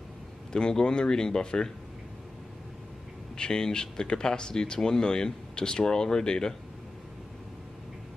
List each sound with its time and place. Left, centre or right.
0.5 s speech: centre
3.3 s speech: centre